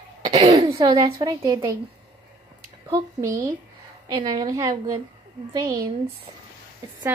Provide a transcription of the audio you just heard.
So that's what I did. They poked me, and I really have good veins. So.